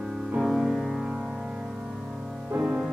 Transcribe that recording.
(no speech)